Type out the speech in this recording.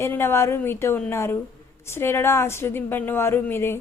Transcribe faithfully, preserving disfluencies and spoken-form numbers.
ఏలిన వారు మీతో ఉన్నారు. స్త్రీలలో ఆశీర్వదింపబడిన వారు మీరే.